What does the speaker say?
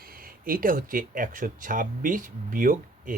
এইটা হচ্ছে 126 বিয়োগ।